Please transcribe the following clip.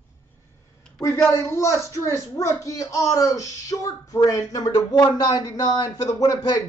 We've got a lustrous rookie auto short print, number to 199 for the Winnipeg